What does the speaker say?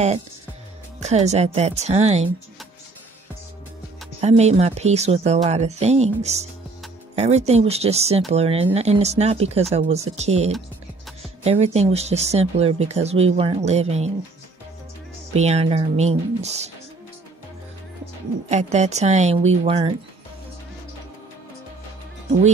Because at that time, I made my peace with a lot of things. Everything was just simpler, and it's not because I was a kid. Everything was just simpler because we weren't living beyond our means. At that time, we